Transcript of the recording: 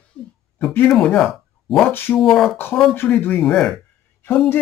그 B는 뭐냐? What you are currently doing well. 현재.